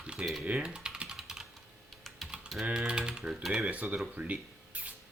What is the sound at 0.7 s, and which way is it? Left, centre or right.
Typing, centre.